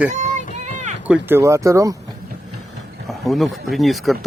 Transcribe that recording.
Культиватором. Внук приніс картоплю.